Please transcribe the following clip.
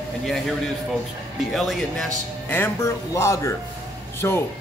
And yeah, here it is, folks. The Eliot Ness Amber Lager. So,